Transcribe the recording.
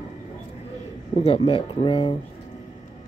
We got Matt Corral.